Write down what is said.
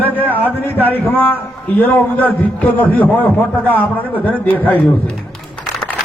કે આજની તારીખમાં ઈયળો ઉમેદવાર જીતતો નથી હોય, 100% આપણને બધાને દેખાઈ રહ્યો છે.